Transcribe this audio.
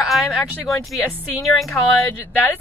I'm actually going to be a senior in college. That is